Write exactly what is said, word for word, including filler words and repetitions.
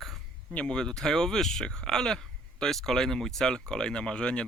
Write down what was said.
Nie mówię tutaj o wyższych, ale to jest kolejny mój cel, kolejne marzenie.